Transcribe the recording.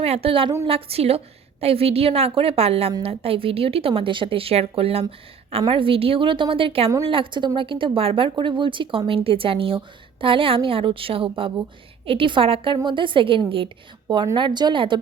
এত দারুণ লাগছিল, তাই ভিডিও না করে পারলাম না, তাই ভিডিওটি তোমাদের সাথে শেয়ার করলাম। আমার ভিডিওগুলো তোমাদের কেমন লাগছে তোমরা কিন্তু বারবার করে বলছি কমেন্টে জানিও, তাহলে আমি আরও উৎসাহ পাবো। এটি ফারাক্কার মধ্যে সেকেন্ড গেট। বন্যার জল এত।